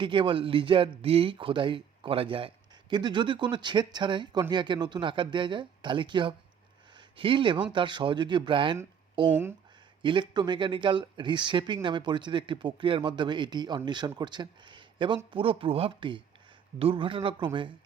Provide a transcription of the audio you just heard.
কেবল লিজার দিয়েই খোদাই করা যায়। কিন্তু যদি কোনো ছেদ ছাড়াই কর্নিয়াকে নতুন আকার দেওয়া যায় তাহলে কী হবে? হিল এবং তার সহযোগী ব্রায়ান ওং ইলেকট্রোমেকানিক্যাল রিশেপিং নামে পরিচিত একটি প্রক্রিয়ার মাধ্যমে এটি অন্বেষণ করছেন এবং পুরো প্রভাবটি দুর্ঘটনাক্রমে।